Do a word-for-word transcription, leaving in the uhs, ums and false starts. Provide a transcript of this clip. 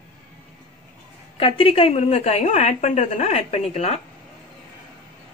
கத்திரிக்காய் முருங்கைக்காயும் ஆட் பண்ணுறதுனா ஆட் பண்ணிக்கலாம்.